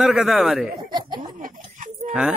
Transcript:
కదా మరి.